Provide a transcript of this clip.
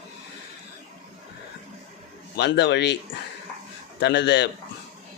வந்த வழி தனது.